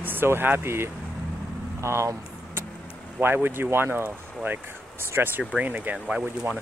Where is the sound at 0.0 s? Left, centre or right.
Right.